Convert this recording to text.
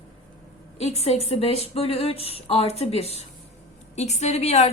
X eksi 5 bölü 3 artı 1. X'leri bir yerde